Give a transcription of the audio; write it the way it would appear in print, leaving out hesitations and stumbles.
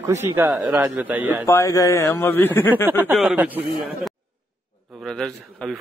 खुशी का राज बताइए आज। पाए गए हैं हम अभी और कुछ नहीं है। तो ब्रदर्स अभी।